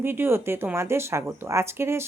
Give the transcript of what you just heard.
ভিডিওতে তোমাদের স্বাগত। আজকের।